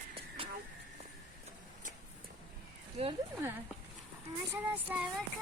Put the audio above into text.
Gördün mü? Arkadaşlar bakın.